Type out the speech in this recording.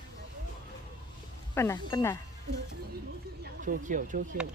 เพิ่นน่ะเพิ่นน่ะ โชว์เขี้ยวโชว์เขี้ยว